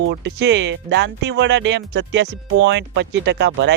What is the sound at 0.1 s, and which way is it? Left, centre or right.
Speech, right.